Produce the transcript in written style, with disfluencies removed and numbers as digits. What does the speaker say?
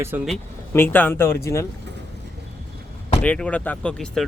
ఉంది, మిగతా అంతా ఒరిజినల్. రేటు కూడా తక్కువకి ఇస్తాడు.